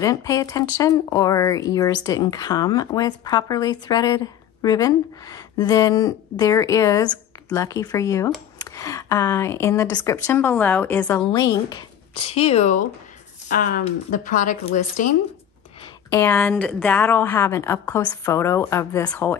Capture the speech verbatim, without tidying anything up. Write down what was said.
Didn't pay attention or yours didn't come with properly threaded ribbon, then there is, lucky for you, uh, in the description below is a link to um, the product listing, and that'll have an up-close photo of this whole